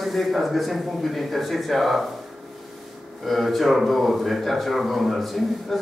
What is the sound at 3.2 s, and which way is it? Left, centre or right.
Speech, centre.